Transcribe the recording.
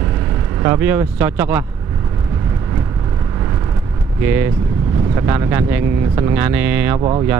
Tapi ya wis cocok lah. Nggih, rekan-rekan yang senengane apa ya.